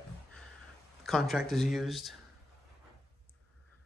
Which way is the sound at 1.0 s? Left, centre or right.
Centre.